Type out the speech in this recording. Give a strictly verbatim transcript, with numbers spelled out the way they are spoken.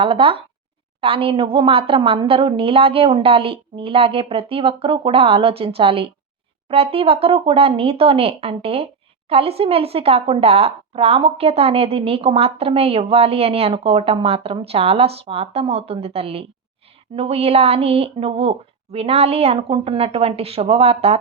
చాలదా? కానీ నువ్వు మాత్రం అందరూ నీలాగే ఉండాలి, నీలాగే ప్రతి ఒక్కరూ కూడా ఆలోచించాలి, ప్రతి ఒక్కరూ కూడా నీతోనే అంటే కలిసిమెలిసి కాకుండా ప్రాముఖ్యత అనేది నీకు మాత్రమే ఇవ్వాలి అని అనుకోవటం మాత్రం చాలా స్వార్థం అవుతుంది తల్లి. నువ్వు ఇలా అని నువ్వు వినాలి అనుకుంటున్నటువంటి శుభవార్త.